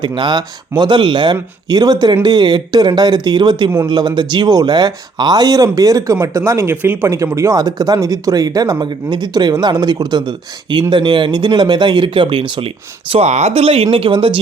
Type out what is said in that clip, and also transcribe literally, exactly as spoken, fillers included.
பார்த்தீங்கன்னா முதல்ல இருபத்தி ரெண்டு எட்டு ரெண்டாயிரத்தி இருபத்தி மூணில் வந்த ஜிஓவில் ஆயிரம் பேருக்கு மட்டும்தான் நீங்கள் ஃபில் பண்ணிக்க முடியும். அதுக்கு தான் நிதித்துறைகிட்ட நமக்கு நிதித்துறை வந்து அனுமதி கொடுத்துருந்தது. இந்த நிதி நிலைமை தான் இருக்குது அப்படின்னு சொல்லி. ஸோ அதில் இன்றைக்கி வந்து.